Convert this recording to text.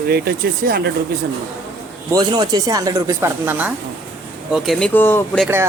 Rate వచ్చేసి 100 rupees అన్న. భోజనం వచ్చేసి 100 రూపీస్ పడుతుందన్న. ఓకే, మీకు ఇప్పుడు ఇక్కడ.